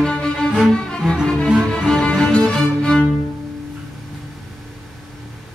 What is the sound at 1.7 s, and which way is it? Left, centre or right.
Music, centre.